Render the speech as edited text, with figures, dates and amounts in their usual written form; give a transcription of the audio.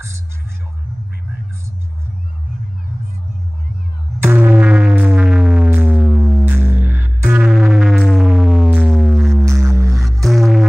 (no speech)